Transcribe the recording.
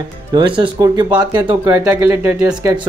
Lowest score की बात करें तो क्वेटा ग्लेडिएटर्स का।